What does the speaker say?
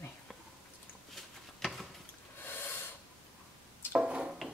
Nih.